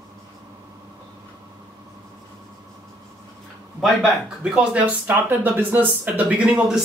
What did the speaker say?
By bank, because they have started the business at the beginning of this